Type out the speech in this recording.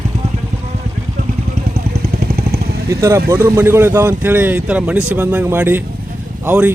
ಈ ಥರ ಬಡ್ರ ಮನೆಗಳು ಇದಾವೆ ಅಂಥೇಳಿ ಈ ಥರ ಮನಸ್ಸಿಗೆ ಬಂದಂಗೆ ಮಾಡಿ ಅವ್ರಿಗೆ.